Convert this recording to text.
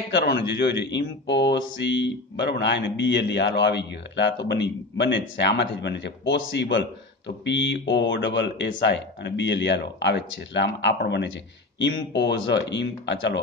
કરવાનું છે, જોજો, ઇમ્પોસી, બરાબર? આ એને BLE, હાલો આવી ગયો. એટલે આ તો બને જ છે, આમાંથી જ બને છે. પોસિબલ, તો POSSI અને BLE, હાલો આવે જ છે. એટલે આમ આ પણ બને છે. ઇમ્પોઝ, ચાલો.